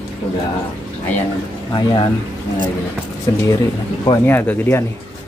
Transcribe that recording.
Udah lumayan. Lumayan. Nah, gitu. Sendiri. Oh, ini agak gedean nih.